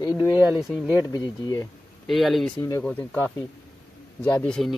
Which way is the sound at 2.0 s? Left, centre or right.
Centre.